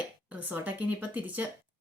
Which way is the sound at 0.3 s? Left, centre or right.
Right.